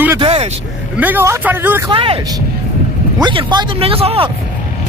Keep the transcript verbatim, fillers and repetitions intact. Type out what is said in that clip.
Do the dash. Nigga, I'm trying to do the clash. We can fight them niggas off.